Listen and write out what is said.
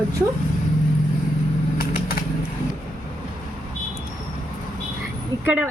ఇక్కడ.